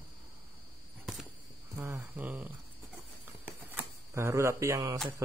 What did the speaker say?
Nah, ini baru tapi yang segel.